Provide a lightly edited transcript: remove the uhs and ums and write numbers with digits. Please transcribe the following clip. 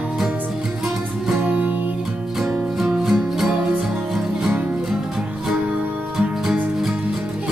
Has laid greater than your heart.